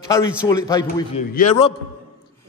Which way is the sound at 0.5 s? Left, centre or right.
Centre.